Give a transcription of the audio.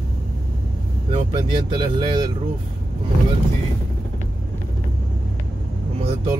Tenemos pendiente el sled del roof. Vamos a ver si vamos a hacer todo.